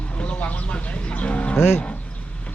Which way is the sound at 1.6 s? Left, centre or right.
Left.